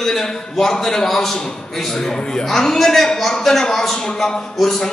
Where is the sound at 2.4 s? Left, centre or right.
Centre.